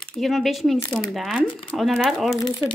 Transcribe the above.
25 000 so'mdan. Onalar orzusi.